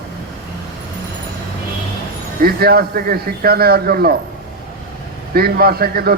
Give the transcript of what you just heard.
ইতিহাস থেকে শিক্ষা নেওয়ার জন্য 3 মাসে কিন্তু।